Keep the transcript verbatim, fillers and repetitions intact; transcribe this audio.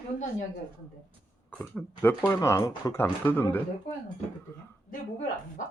비 온다는 이야기가 있던데. 그래? 내 거에는 안, 그렇게 안 뜨던데. 내 거에는 어떻게 뜨냐? 내일 목요일 아닌가?